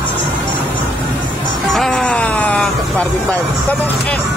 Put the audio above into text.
Ah, party time. Sama.